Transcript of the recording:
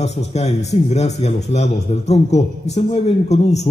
Brazos caen sin gracia a los lados del tronco y se mueven con un